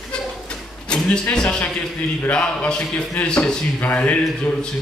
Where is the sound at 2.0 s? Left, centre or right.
Centre.